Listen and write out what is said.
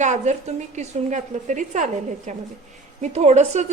गाजर तुम्ही किसून घातलं तरी चालेल ह्याच्यामध्ये. मी थोडंसंच.